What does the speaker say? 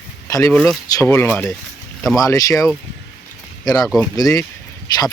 তাহলে বললো ছোবল মারে। তা মালয়েশিয়াও এরকম যদি সাপ।